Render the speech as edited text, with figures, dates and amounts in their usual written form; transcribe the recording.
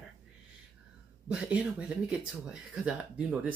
But anyway, let me get to it, because I do know this.